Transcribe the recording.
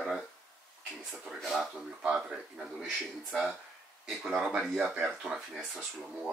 Che mi è stato regalato da mio padre in adolescenza, e quella roba lì ha aperto una finestra sull'amore.